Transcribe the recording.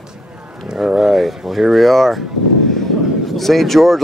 All right, well, here we are. St. George.